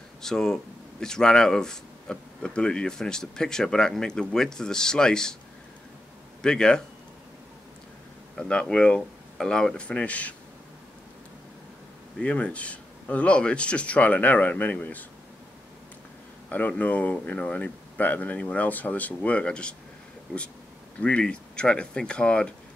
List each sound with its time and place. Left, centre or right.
0.2 s speech: centre
6.4 s speech: centre
8.4 s speech: centre
12.2 s speech: centre
16.4 s speech: centre
21.0 s speech: centre